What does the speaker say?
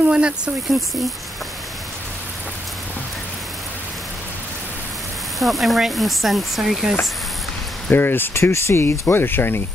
One up so we can see. Oh, I'm right in the sun. Sorry, guys. There is two seeds. Boy, they're shiny.